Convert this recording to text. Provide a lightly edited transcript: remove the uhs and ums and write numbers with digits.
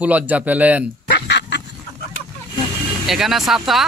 লজ্জা পেলেন। এখানে ছাতা।